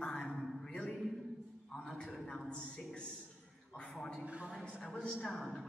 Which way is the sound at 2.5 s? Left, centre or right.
Centre.